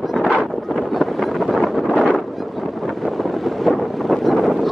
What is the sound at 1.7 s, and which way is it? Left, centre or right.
Wind noise, centre.